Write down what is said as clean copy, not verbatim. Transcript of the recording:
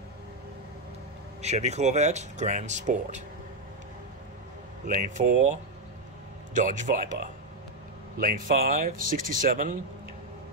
Chevy Corvette Grand Sport. Lane 4, Dodge Viper. Lane 5, 67.